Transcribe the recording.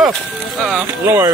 No worry.